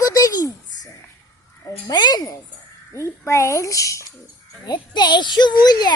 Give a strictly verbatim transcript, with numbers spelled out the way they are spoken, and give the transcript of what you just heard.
Подивіться, у мене завжди перші. Не те, що вуля.